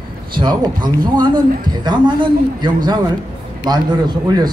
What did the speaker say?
저하고 방송하는 대담하는 영상을 만들어서 올렸습니다.